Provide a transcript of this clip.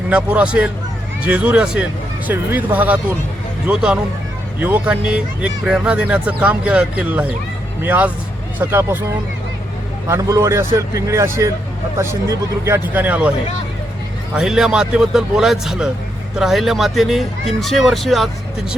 शिंगणापूर असेल, जेजुरी असेल, असे विविध भागातून ज्योत आणून युवकांनी एक प्रेरणा देण्याचं काम केलेलं आहे. मी आज सकाळपासून अनभुलवाडी असेल, पिंगळी असेल, आता शिंदी बुद्रुक या ठिकाणी आलो आहे. अहिल्या मातेबद्दल बोलायचं झालं तर अहिल्या मातेने 300 वर्षे, आज 300.